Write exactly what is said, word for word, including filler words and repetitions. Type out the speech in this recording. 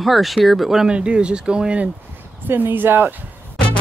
Harsh here, but what I'm gonna do is just go in and thin these out.